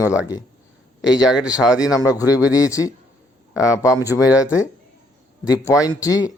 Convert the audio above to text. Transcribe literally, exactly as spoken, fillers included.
লাগে। এই জায়গাটি সারাদিন আমরা ঘুরে বেরিয়েছি পাম জুমেরাতে। দি পয়েন্টটি।